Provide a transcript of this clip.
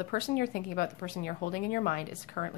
The person you're thinking about, the person you're holding in your mind is currently